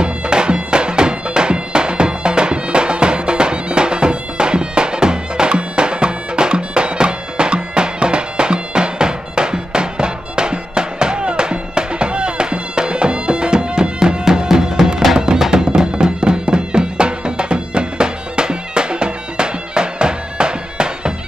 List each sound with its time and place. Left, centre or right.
0.0 s bagpipes: right
15.3 s music: centre
15.6 s music: right